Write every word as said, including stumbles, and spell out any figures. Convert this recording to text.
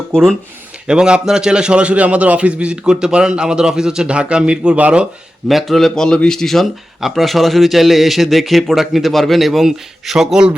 করুন এবং আপনারা চাইলে সরাসরি আমাদের অফিস ভিজিট করতে পারেন। আমাদের অফিস হচ্ছে ঢাকা মিরপুর বারো, মেট্রো রেলের পল্লবী স্টেশন। আপনারা সরাসরি চাইলে এসে দেখে প্রোডাক্ট নিতে পারবেন এবং সকল।